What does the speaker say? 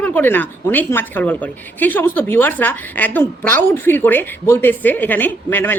করে না, অনেক মাছ খালবল করে। সেই সমস্ত ভিউয়ার্সরা একদম প্রাউড ফিল করে বলতে এসছে এখানে ম্যাডামের।